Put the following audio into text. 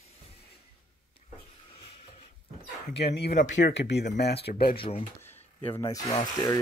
Again, even up here could be the master bedroom. You have a nice loft area.